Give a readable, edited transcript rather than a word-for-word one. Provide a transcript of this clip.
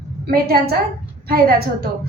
मेथ्यांचा फायदाच होतो.